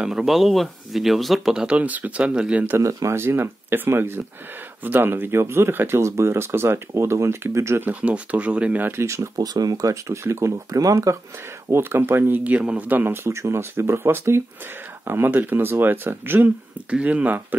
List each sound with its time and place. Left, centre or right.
0.0 s speech: centre
2.8 s speech: right
7.9 s speech: centre
8.9 s speech: right
9.5 s speech: right
11.7 s speech: right